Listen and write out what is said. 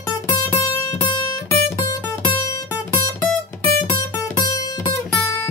(no speech)